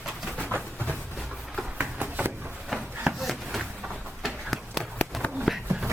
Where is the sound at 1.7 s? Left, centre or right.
Right.